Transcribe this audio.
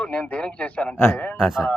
నేను దేనికి చేశానంటే సార్.